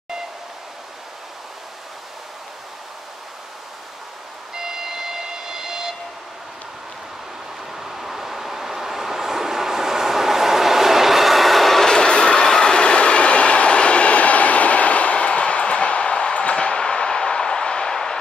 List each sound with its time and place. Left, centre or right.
4.6 s vehicle: centre
7.7 s vehicle: centre
11.9 s train: left
12.4 s train: left
12.7 s train: left
16.5 s a sound: left